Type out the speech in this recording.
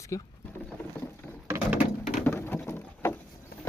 Rescue.